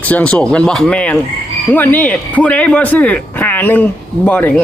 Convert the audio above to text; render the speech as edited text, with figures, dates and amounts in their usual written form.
เสี่ยงโชคแม่นบ่ แม่น งวดนี้ผู้ใดบ่ซื้อ 51 บ่ได้เงิน